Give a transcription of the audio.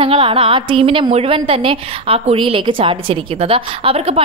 ങ്ങളാണ് ആ ടീമിനെ മുഴുവൻ തന്നെ ആ കുഴിയിലേക്ക് ചാടിച്ചിരിക്കുന്നത്. അവർക്ക്.